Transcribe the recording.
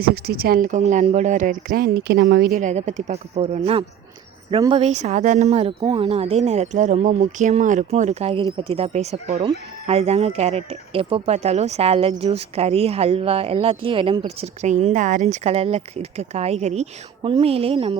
60 சேனலுக்கு உங்களை அன்போடு வரவேற்கிறேன். இன்றைக்கி நம்ம வீடியோவில் எதை பற்றி பார்க்க போகிறோன்னா, ரொம்பவே சாதாரணமாக இருக்கும், ஆனால் அதே நேரத்தில் ரொம்ப முக்கியமாக இருக்கும் ஒரு காய்கறி பற்றி தான் பேச போகிறோம். அதுதாங்க கேரட்டு. எப்போ பார்த்தாலும் சாலட், ஜூஸ், கறி, ஹல்வா எல்லாத்துலேயும் இடம் பிடிச்சிருக்கிற இந்த ஆரஞ்சு கலரில் இருக்க காய்கறி உண்மையிலேயே நம்ம